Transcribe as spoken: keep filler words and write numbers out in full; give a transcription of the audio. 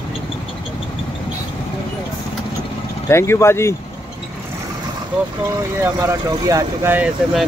Thank you बाजी। दोस्तों ये हमारा डॉगी आ चुका है, इसे मैं।